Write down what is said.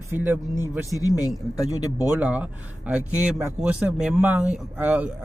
Filem ni versi remake, tajuk dia Bola. Okay, aku rasa memang